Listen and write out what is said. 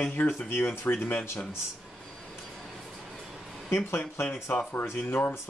And here's the view in 3 dimensions. Implant planning software is enormously